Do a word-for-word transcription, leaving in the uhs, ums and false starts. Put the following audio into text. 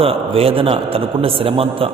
వేదన, తనకున్న శ్రమ అంతా.